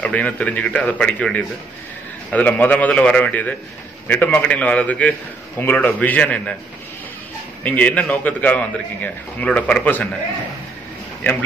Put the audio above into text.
அப்படின்னு தெரிஞ்சுக்கிட்டு அதை படிக்க வேண்டியது. அதில் முதல்ல வர வேண்டியது நெட் மார்க்கெட்டிங்கில் வர்றதுக்கு உங்களோட விஷன் என்ன, நீங்கள் என்ன நோக்கத்துக்காக வந்திருக்கீங்க, உங்களோட பர்பஸ் என்ன. என்